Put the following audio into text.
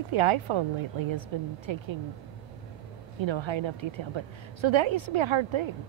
The iPhone lately has been taking, you know, high enough detail. But so that used to be a hard thing.